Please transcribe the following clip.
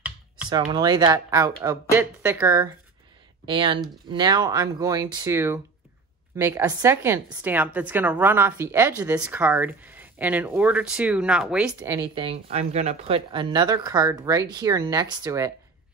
So I'm going to lay that out a bit thicker. And now I'm going to make a second stamp that's going to run off the edge of this card. And in order to not waste anything, I'm going to put another card right here next to it.